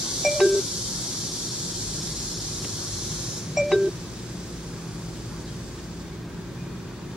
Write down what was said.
(no speech)